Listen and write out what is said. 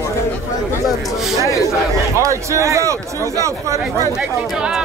All right, cheers out. Cheers out. Fighters ready.